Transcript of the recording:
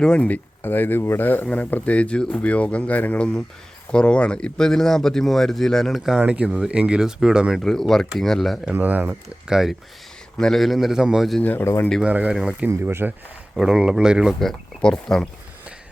ഒരു വണ്ടി, അതായത് ഇവിടെ അങ്ങനെ പ്രത്യേകിച്ച് ഉപയോഗം കാര്യങ്ങളൊന്നും കുറവാണ്. ഇപ്പോൾ ഇതിൽ 43,000 ചില്ലാനാണ് കാണിക്കുന്നത്. എങ്കിലും സ്പീഡോമീറ്റർ വർക്കിംഗ് അല്ല എന്നതാണ് കാര്യം. നിലവിൽ എന്തെങ്കിലും സംഭവിച്ചു കഴിഞ്ഞാൽ ഇവിടെ വണ്ടി വേറെ കാര്യങ്ങളൊക്കെ ഉണ്ട്. പക്ഷേ ഇവിടെ ഉള്ള പിള്ളേരുകളൊക്കെ പുറത്താണ്.